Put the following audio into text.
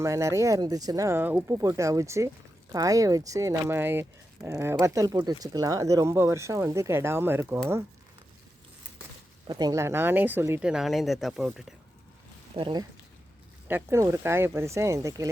நிறையா இருந்துச்சுன்னா உப்பு போட்டு அவிச்சு காய வச்சு நம்ம வத்தல் போட்டு வச்சுக்கலாம். அது ரொம்ப வருஷம் வந்து கெடாமல் இருக்கும். பார்த்தீங்களா, நானே சொல்லிவிட்டு நானே இந்த தப்பை விட்டுட்டேன். பாருங்கள், டக்குன்னு ஒரு காயை பறித்தேன், இந்த கிளை.